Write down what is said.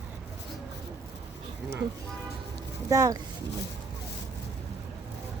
Darcy.